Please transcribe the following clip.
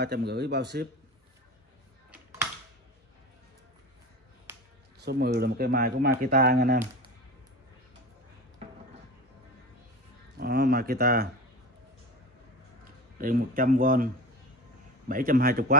350 bao ship. Số 10 là một cây mai của Makita nha anh em. Đó, Makita. Điện 100V, 720W.